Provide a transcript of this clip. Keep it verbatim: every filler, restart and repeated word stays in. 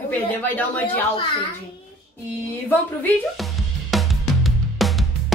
Perder vai dar uma de Alfred. E vamos pro vídeo?